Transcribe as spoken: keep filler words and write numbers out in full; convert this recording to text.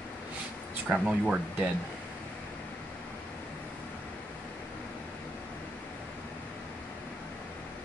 Skrapnel, you are dead.